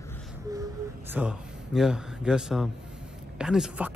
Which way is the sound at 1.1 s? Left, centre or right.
Centre.